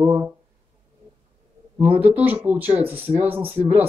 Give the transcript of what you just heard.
Но это тоже получается связано с вибрацией.